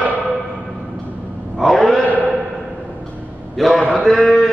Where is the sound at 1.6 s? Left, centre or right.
Centre.